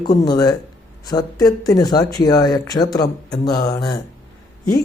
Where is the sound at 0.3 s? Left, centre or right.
Centre.